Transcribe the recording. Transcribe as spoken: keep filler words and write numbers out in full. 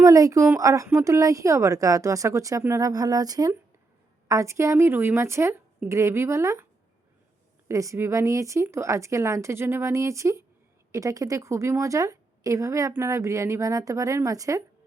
আলাইকুম আরহামতুল্লাহি আবরকাত। আশা করছি আপনারা ভালো আছেন। আজকে আমি রুই মাছের গ্রেভিওয়ালা রেসিপি বানিয়েছি। তো আজকে লাঞ্চের জন্য বানিয়েছি। এটা খেতে খুবই মজার। এভাবে আপনারা বিরিয়ানি বানাতে পারেন মাছের।